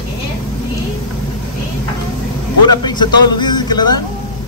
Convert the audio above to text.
Sí. Pura pizza todos los días que le dan.